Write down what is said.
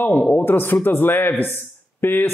Outras frutas leves, pêssego,